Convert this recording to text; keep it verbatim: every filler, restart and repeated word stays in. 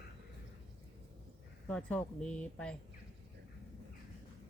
ก็โชคดีไป